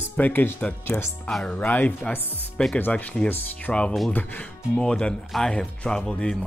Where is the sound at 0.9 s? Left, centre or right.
Centre.